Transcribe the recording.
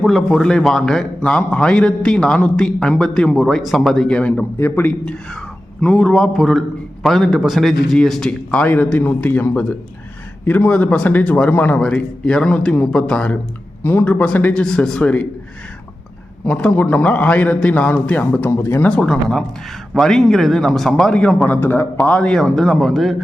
உள்ள பொருளை வாங்க நாம் 1459 ரூபாய் சம்பாதிக்க வேண்டும். எப்படி? 100 ரூபா பொருள் 18% GST 1180, 20% வருமான வரி 236, 3% செஸ் வரி, மொத்தம் கூட்டினோம்னா 1459. என்ன சொல்கிறாங்கன்னா, வரிங்கிறது நம்ம சம்பாதிக்கிற பணத்தில் பாதியை வந்து நம்ம வந்து